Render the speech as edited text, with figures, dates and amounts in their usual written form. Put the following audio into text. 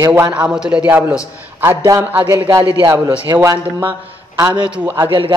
ሔዋን ኣመቱ ለዲያብሎስ። ኣዳም ኣገልጋሊ ዲያብሎስ፣ ሄዋን ድማ ኣመቱ ኣገልጋሊ።